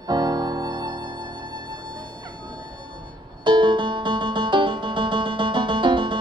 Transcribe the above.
(no speech)